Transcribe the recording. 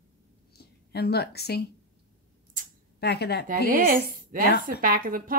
And look, see? Back of that piece. That's the back of the